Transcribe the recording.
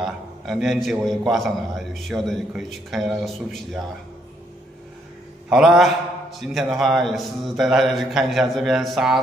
啊，链接我也挂上了啊，有需要的也可以去看一下那个树皮啊。好了，今天的话也是带大家去看一下这边沙。